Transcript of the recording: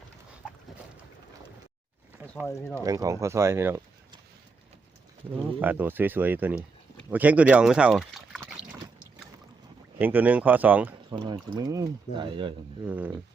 พ่อซอยพี่น้อง เรื่องของพ่อซอยพี่น้อง ปลาตัวสวยๆ ตัวนี้ โอ้ เข็งตัวเดียวของเช้า เข็งตัวหนึ่ง คอสอง คอน้อยตัวหนึ่ง ตายเลย